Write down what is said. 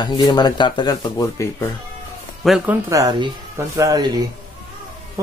Hindi naman nagtatagal pag wallpaper. Well, contrarily,